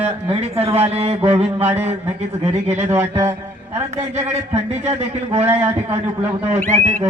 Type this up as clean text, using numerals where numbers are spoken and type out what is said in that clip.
मेडिकलवाले गोविंद माडे नक्कीच घरी गेलेत वाटतं, कारण त्यांच्याकडे थंडीच्या देखील गोळ्या या ठिकाणी उपलब्ध होत्या. ते.